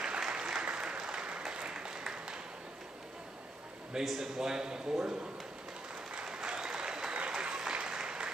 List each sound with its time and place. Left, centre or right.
0.3 s applause: centre
4.0 s a man's voice: centre
6.1 s applause: right